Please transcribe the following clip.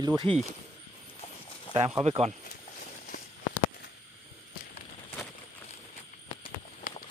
รู้ที่ ตามเขาไปก่อน